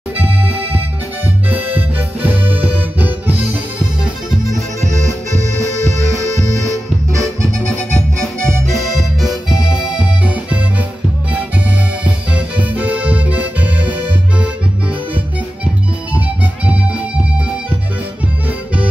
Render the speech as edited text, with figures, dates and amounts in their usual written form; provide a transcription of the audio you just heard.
(no speech)